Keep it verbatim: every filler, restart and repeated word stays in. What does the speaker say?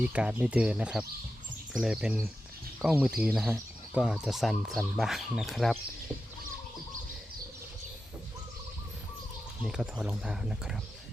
การ์ดไม่เจอนะครับ ก็เลยเป็นกล้องมือถือนะฮะ ก็อาจจะสั่นสั่นบ้างนะครับ นี่ก็ถอดรองเท้านะครับ